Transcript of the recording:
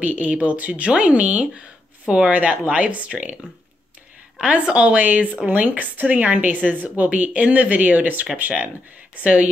Be able to join me for that live stream. As always, links to the yarn bases will be in the video description, so you